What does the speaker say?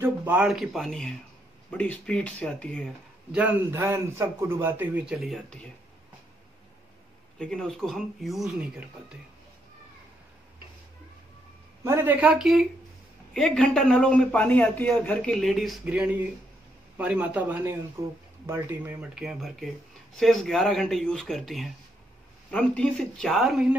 जो बाढ़ की पानी है बड़ी स्पीड से आती है, जन धन सबको डुबाते हुए चली जाती है, लेकिन उसको हम यूज़ नहीं कर पाते। मैंने देखा कि 1 घंटा नलों में पानी आती है और घर की लेडीज, गृहिणी, हमारी माता बहनें उनको बाल्टी में मटके में भर के शेष 11 घंटे यूज़ करती हैं। और हम 3 से 4 महीने।